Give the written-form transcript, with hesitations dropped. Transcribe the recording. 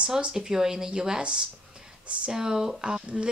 If you're in the US. So.